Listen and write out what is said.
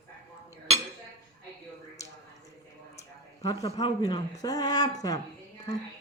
ผัดกะเพราพี่น้องแซ่บแซ่บ